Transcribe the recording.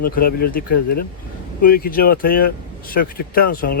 Kırabilir, dikkat edelim. Bu iki civatayı söktükten sonra.